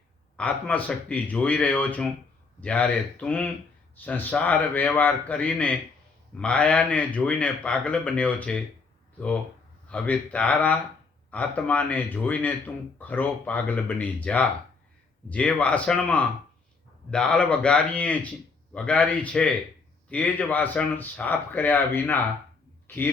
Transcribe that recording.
આત્મશક્તિ જોઈ રહ્યો છું. જ્યારે તું સંસાર વ્યવહાર કરીને માયાને જોઈને પાગલ બન્યો છે, તો હવે તારા આત્માને જોઈને તું ખરો પાગલ બની જા. જે વાસણમાં દાળ વઘારી છે તે જ વાસણ સાફ કર્યા વિના ખીર.